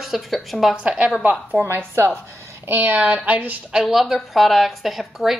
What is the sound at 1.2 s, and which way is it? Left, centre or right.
Speech, right.